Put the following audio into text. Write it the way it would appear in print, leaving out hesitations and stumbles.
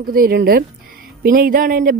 നമുക്ക് തരുന്നുണ്ട്. പിന്നെ ഇതാണ് എന്റെ.